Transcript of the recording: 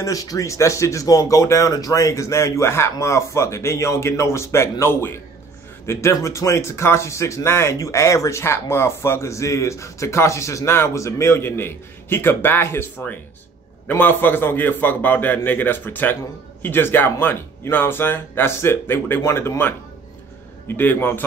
In the streets, that shit just gonna go down the drain because now you a hot motherfucker. Then you don't get no respect nowhere. The difference between Tekashi 6ix9ine, you average hot motherfuckers, is Tekashi 6ix9ine was a millionaire. He could buy his friends. Them motherfuckers don't give a fuck about that nigga that's protecting him. He just got money. You know what I'm saying? That's it. They wanted the money. You dig what I'm talking